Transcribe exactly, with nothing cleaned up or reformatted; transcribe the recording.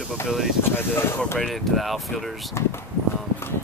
Abilities and tried to incorporate it into the outfielders. Um,